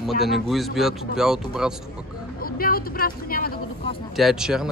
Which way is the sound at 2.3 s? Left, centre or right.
Left.